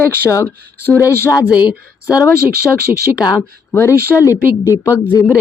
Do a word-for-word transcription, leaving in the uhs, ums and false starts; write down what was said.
पर्यवेक्षक सुरेश राजे, सर्व शिक्षक शिक्षिका, वरिष्ठ लिपिक दीपक झिंबरे.